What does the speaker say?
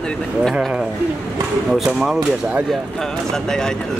Nggak usah malu, biasa aja. Santai aja.